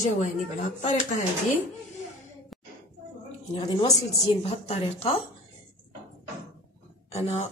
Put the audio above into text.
الجوانب على هاد الطريقة هذه. يعني غادي نواصل التزيين بهاد الطريقة. أنا.